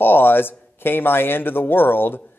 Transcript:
cause came I into the world,